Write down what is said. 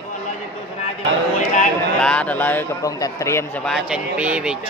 បាទ ឥឡូវកំពុងតែត្រៀមសេវាចេញពីវិ